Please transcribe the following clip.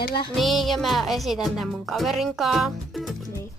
Niin, ja mä esitän tämän mun kaverin kaa. Niin.